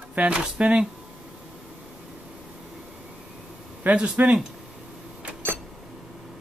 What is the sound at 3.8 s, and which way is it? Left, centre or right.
Speech, right.